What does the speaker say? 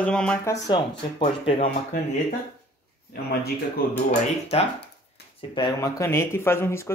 Fazer uma marcação. Você pode pegar uma caneta, é uma dica que eu dou aí, tá? Você pega uma caneta e faz um risco.